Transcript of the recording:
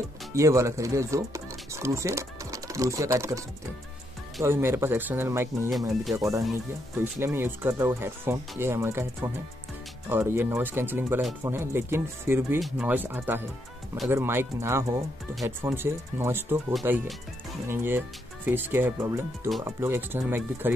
ये वाला खरीदे जो स्क्रू से लूज या टाइट कर सकते हैं। तो अभी मेरे पास एक्सटर्नल माइक नहीं है, मैं अभी तक ऑर्डर नहीं किया, तो इसलिए मैं यूज़ कर रहा हूँ हेडफोन। ये MI का हेडफोन है और ये नॉइज़ कैंसिलिंग वाला हेडफोन है, लेकिन फिर भी नॉइज़ आता है। अगर माइक ना हो तो हेडफोन से नॉइज़ तो होता ही है। मैंने ये फेस किया है प्रॉब्लम, तो आप लोग एक्सटर्नल माइक भी खरीद।